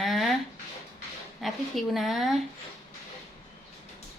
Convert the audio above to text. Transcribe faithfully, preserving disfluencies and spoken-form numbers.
นะพี่ทิวนะ